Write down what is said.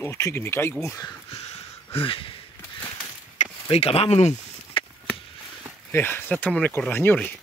Hostia, que me caigo. Venga, vámonos. Ya estamos en el corral, señores.